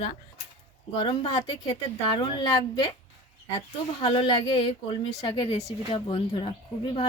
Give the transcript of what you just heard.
গরম ভাতে খেতে দারুণ লাগবে, এত ভালো লাগে এই কলমি শাকের রেসিপিটা বন্ধুরা, খুবই ভালো।